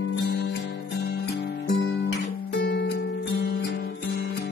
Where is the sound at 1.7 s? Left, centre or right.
Left.